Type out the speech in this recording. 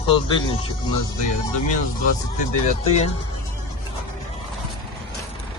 Холодильничок у нас дає до мінус 29.